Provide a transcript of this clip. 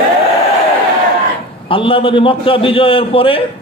আল্লাহ নবী মক্কা বিজয়ের পরে।